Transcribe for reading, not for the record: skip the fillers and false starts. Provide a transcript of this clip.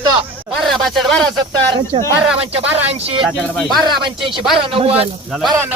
12 62, 12 70, 12 5, 12 80, 12 85, 12 90, 12.